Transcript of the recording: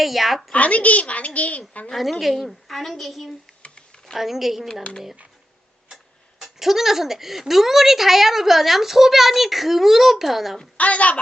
약. 아는 게 힘, 아는 게 힘. 아는 게 힘. 아는 게 힘. 아는 게 힘이 났네요. 초등학 선대. 눈물이 다이아로 변함, 소변이 금으로 변함. 아니, 나.